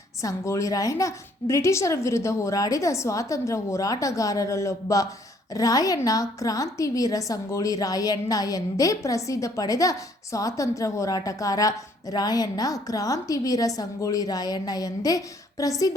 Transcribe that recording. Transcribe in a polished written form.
ಸಂಗೊಳ್ಳಿ ರಾಯಣ್ಣ ಬ್ರಿಟಿಷರ ವಿರುದ್ಧ ಹೋರಾಡಿದ ಸ್ವಾತಂತ್ರ್ಯ ಹೋರಾಟಗಾರರಲ್ಲೊಬ್ಬ. ರಾಯಣ್ಣ ಕ್ರಾಂತಿವೀರ ಸಂಗೊಳ್ಳಿ ರಾಯಣ್ಣ ಎಂದೇ ಪ್ರಸಿದ್ಧ ಪಡೆದ ಸ್ವಾತಂತ್ರ್ಯ ಹೋರಾಟಗಾರ. ರಾಯಣ್ಣ ಕ್ರಾಂತಿವೀರ ಸಂಗೊಳ್ಳಿ ರಾಯಣ್ಣ ಎಂದೇ ಪ್ರಸಿದ್ಧ.